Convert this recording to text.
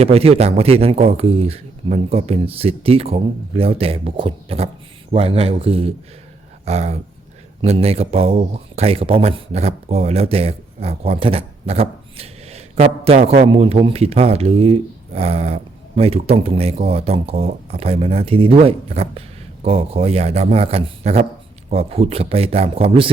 จะไปเที่ยวต่างประเทศนั้นก็คือมันก็เป็นสิทธิของแล้วแต่บุคคลนะครับ ว่าง่ายก็คือ เงินในกระเป๋าใครกระเป๋ามันนะครับ ก็แล้วแต่ความถนัดนะครับ ครับถ้าข้อมูลผมผิดพลาดหรือ ไม่ถูกต้องตรงไหนก็ต้องขออภัยมาณที่นี้ด้วยนะครับ ก็ขออย่าดราม่ากันนะครับ ก็พูดไปตามความรู้สึก